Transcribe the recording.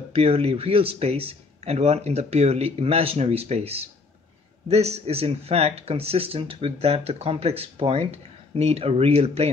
Purely real space and one in the purely imaginary space. This is in fact consistent with that the complex point need a real plane.